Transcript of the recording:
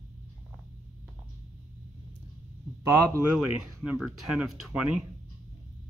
Bob Lilly, number 10 of 20.